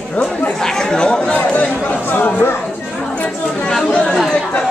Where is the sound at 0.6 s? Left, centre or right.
Centre; by 2.3 s left.